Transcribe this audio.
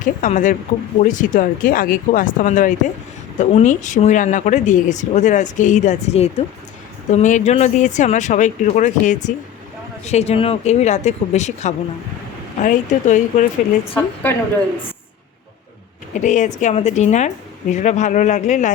আমাদের খুব পরিচিত আর কি, আগে খুব আসতো আমাদের বাড়িতে। তো উনি সিমুই রান্না করে দিয়ে গেছিলো। ওদের আজকে ঈদ আছে যেহেতু, তো মেয়ের জন্য দিয়েছে, আমরা সবাই একটু করে খেয়েছি, সেই জন্য কেউই রাতে খুব বেশি খাবো না। আর এই তো তৈরি করে ফেলেছি নুডলস। এটাই আজকে আমাদের ডিনার। ভিডিওটা ভালো লাগলে।